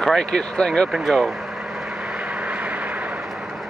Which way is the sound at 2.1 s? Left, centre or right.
Centre.